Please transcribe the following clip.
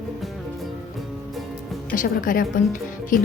अशा प्रकारे आपण ही.